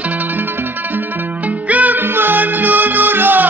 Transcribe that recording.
Che m'hanno.